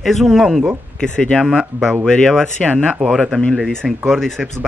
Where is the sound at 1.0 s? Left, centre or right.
Left.